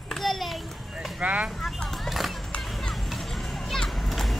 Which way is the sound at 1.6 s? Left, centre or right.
Centre.